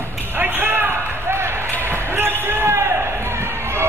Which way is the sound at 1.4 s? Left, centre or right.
Right.